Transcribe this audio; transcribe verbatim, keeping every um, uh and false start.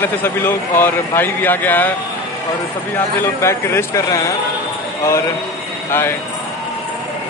थे सभी लोग और भाई भी आ गया है और सभी यहाँ पे लोग बैठ के रेस्ट कर रहे हैं। और हाय।